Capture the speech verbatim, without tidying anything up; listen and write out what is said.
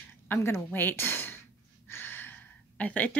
I'm gonna wait. I th- it